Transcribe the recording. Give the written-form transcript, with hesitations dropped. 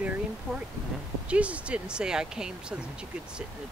Very important. Jesus didn't say, I came so that you could sit in the